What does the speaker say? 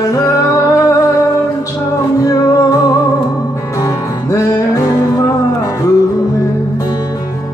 난 정녕 내 마음에.